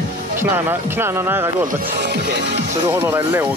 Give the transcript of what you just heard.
Knäna nära golvet. Okej. Så du håller dig låg.